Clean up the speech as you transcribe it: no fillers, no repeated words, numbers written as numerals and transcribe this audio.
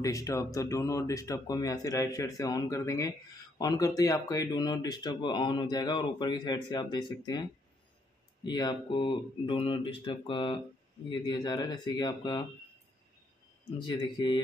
Disturb. तो do not disturb को हम यहाँ से राइट साइड से ऑन कर देंगे। ऑन करते ही आपका ये do not disturb on हो जाएगा। और ऊपर की साइड से आप देख सकते हैं ये आपको do not disturb का ये दिया जा रहा है, जैसे कि आपका ये देखिए ये।